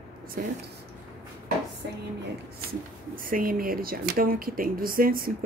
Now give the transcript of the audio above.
Certo? 100 ml, 100 ml de água. Então, aqui tem 250.